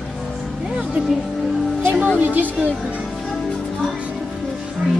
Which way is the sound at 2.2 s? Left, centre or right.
Right.